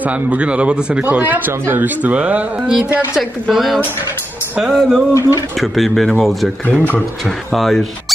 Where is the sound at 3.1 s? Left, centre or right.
Centre.